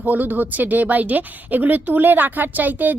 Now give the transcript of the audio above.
হলুদ হচ্ছে day by day. এগুলো তুলে রাখার চাইতে।